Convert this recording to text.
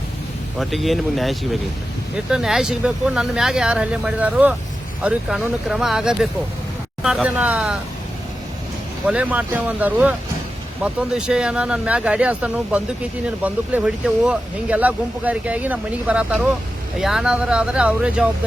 ಒಟ್ಟಿಗೆ ಏನು ನಿಮಗೆ ನ್ಯಾಯ ಸಿಗಬೇಕಾಗಿತ್ತು? ಎಷ್ಟು ನ್ಯಾಯ ಸಿಗಬೇಕು. ನನ್ನ ಮ್ಯಾಗ ಯಾರು ಹಲ್ಲೆ ಮಾಡಿದಾರೋ ಅವ್ರಿಗೆ ಕಾನೂನು ಕ್ರಮ ಆಗಬೇಕು. ಮಾಡ್ತೇನ, ಕೊಲೆ ಮಾಡ್ತೇವೆ ಅಂದರು. ಮತ್ತೊಂದು ವಿಷಯ ಏನ, ನನ್ನ ಮ್ಯಾಗ ಗಾಡಿ ಹಸ್ತಾನು, ಬಂದೂಕ್ ಐತಿ, ನೀನು ಬಂದೂಕ್ಲೆ ಹೊಡಿತೇವು, ಹಿಂಗೆಲ್ಲ ಗುಂಪುಗಾರಿಕೆಯಾಗಿ ನಮ್ಮ ಮನೆಗೆ ಬರತ್ತಾರು. ಏನಾದ್ರ ಆದ್ರೆ ಅವರೇ ಜವಾಬ್ದಾರಿ.